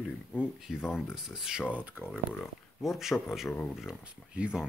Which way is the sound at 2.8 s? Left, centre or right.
Centre.